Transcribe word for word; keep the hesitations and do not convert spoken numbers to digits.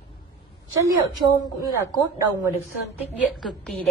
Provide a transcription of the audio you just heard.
Chất liệu trôm cũng như là cốt đồng và được sơn tích điện cực kỳ đẹp.